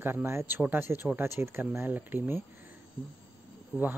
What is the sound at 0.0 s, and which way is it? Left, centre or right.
Speech, right.